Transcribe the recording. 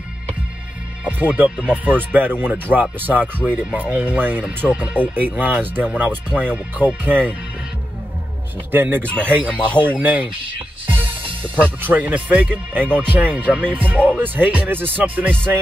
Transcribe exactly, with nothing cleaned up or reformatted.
I pulled up to my first battle when it dropped. That's how I created my own lane. I'm talking oh eight lines then when I was playing with cocaine. Since then, niggas been hating my whole name. The perpetrating and faking ain't gonna change. I mean, from all this hating, is it something they saying?